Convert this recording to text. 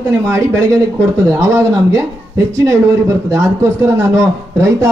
ಮಾಡಿ ಬೆಳೆಗಳಿಗೆ ಕೊಡ್ತದೆ. ಆವಾಗ ನಮಗೆ ಹೆಚ್ಚಿನ ಇಳುವರಿ ಬರ್ತದೆ. ಅದಕ್ಕೋಸ್ಕರ ನಾನು ರೈತ.